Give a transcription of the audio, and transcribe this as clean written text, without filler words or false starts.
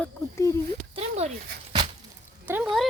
കുത്തിയിരിക്കും. ഇത്രയും പോരെ, ഇത്രയും പോരെ.